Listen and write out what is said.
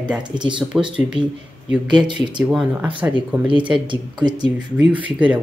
That it is supposed to be you get 51 after they cumulated the real figure that.